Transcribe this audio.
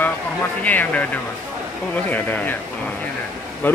Formasinya yang tidak ada, Mas. Oh, masih nggak ada? Iya, formasinya nggak ada. Baru.